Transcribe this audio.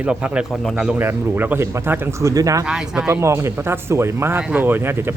เราพักไรคอนนอนโรงแรมหรูแล้วก็เห็นพระธาตุกลางคืนด้วยนะ ใช่ใช่ แล้วก็มองเห็นพระธาตุสวยมากเลยเนี่ยเดี๋ยวจะ